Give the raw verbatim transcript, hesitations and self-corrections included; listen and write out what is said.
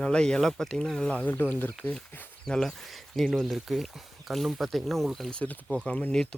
நல்லா இலை பார்த்திங்கன்னா நல்லா அகண்டு வந்திருக்கு, நல்லா நீண்டு வந்திருக்கு. கண்ணும் பார்த்திங்கன்னா உங்களுக்கு அந்த சிறுத்து போகாமல் நீர்த்து.